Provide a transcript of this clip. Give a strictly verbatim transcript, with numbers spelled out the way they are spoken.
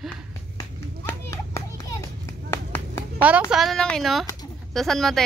Parang sa ano lang, eh, no? Sa San Mateo.